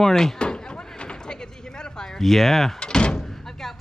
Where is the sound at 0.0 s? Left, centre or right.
Centre.